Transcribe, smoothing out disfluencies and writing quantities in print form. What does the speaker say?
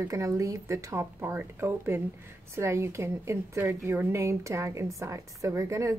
We're gonna leave the top part open so that you can insert your name tag inside. So we're gonna